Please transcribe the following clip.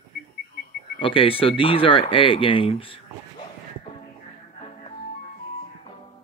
Okay, so these are ad games.